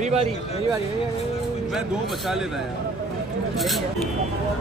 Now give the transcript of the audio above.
मेरी बारी, मेरी बारी, मेरी बारी। मैं दो बचा लेता यार।